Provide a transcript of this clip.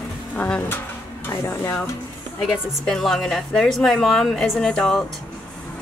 I don't know. I guess it's been long enough. There's my mom as an adult.